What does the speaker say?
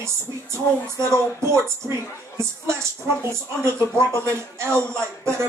Sweet tones that old boards creak. His flesh crumbles under the rumbling L like better.